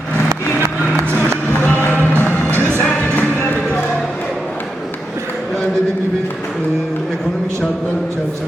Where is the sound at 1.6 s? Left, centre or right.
Left.